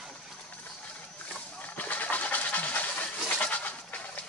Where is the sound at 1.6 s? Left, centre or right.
Left.